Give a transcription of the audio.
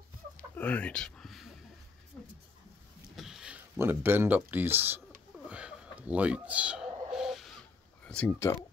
All right. I'm going to bend up these lights. I think that